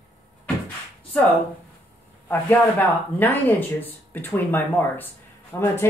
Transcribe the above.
So I've got about 9 inches between my marks. I'm going to take